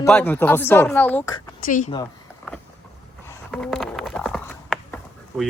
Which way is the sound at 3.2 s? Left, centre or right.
Centre.